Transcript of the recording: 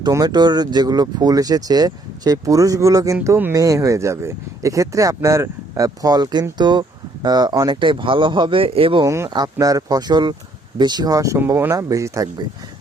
টমেটোর যেগুলো ফুল এসেছে সেই পুরুষগুলো কিন্তু মেয়ে হয়ে যাবে। এক্ষেত্রে আপনার ফল কিন্তু অনেকটাই ভালো হবে এবং আপনার ফসল বেশি হওয়ার সম্ভাবনা বেশি থাকবে।